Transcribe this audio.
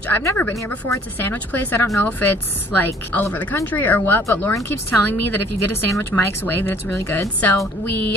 I've never been here before. It's a sandwich place. I don't know if it's like all over the country or what, but Lauren keeps telling me that if you get a sandwich Mike's way, that it's really good. So we